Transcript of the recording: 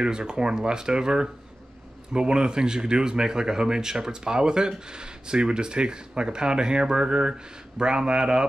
Or corn left over. But one of the things you could do is make like a homemade shepherd's pie with it. So you would just take like a pound of hamburger, brown that up.